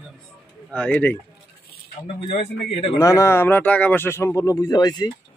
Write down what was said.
হ্যাঁ, এটাই। না না, আমরা টাকা পয়সা সম্পূর্ণ বুঝে পাইছি।